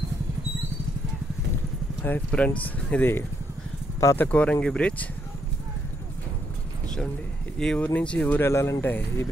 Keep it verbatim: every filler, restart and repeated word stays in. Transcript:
Hi friends, ఇది పాత Korangi bridge. చూడండి, ఈ ఊరు నుంచి ఈ ఊరు వెళ్ళాలంటే ఈ